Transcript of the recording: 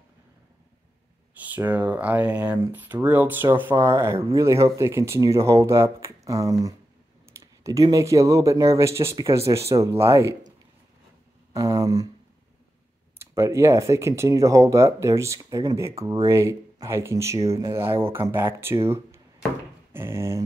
So I am thrilled so far. I really hope they continue to hold up. They do make you a little bit nervous just because they're so light. But yeah, if they continue to hold up, they're going to be a great hiking shoe that I will come back to. And